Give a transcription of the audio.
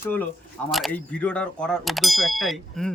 হলো আমার এই ভিডিওটার করার উদ্দেশ্য একটাই।